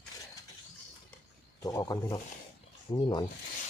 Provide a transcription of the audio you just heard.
จกออกก่อนพี่น้อง มีหนอน